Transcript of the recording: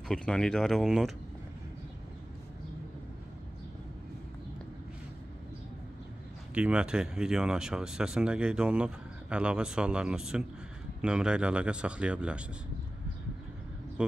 Pultla idarə olunur. Qiyməti videonun aşağı hissəsində qeyd olunub. Əlavə suallarınız üçün nömrə ilə əlaqə saxlaya bilərsiniz. Bu